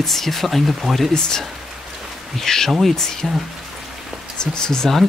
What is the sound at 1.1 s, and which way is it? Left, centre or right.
Speech, centre.